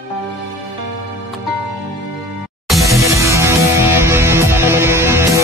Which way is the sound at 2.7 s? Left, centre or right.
Centre.